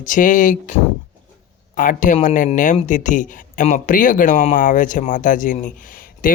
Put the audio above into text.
છેક આઠેમ અને નેમ તિથિ એમાં પ્રિય ગણવામાં આવે છે માતાજીની. તે.